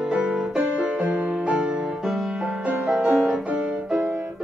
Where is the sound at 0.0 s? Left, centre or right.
Centre.